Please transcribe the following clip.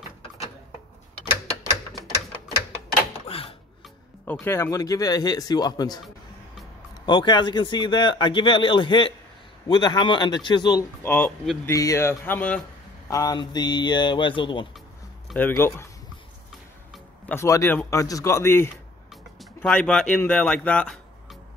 Okay, I'm going to give it a hit, see what happens. Okay, as you can see there, I give it a little hit with the hammer and the chisel, or with the hammer and the, where's the other one? There we go. That's what I did. I just got the pry bar in there like that.